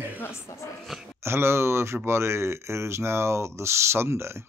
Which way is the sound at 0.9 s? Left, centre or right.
Centre.